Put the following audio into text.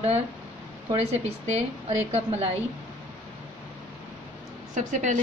थोड़े से पिस्ते और 1 कप मलाई। सबसे पहले।